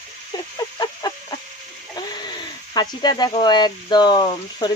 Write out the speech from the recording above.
হাসিটা দেখো একদম।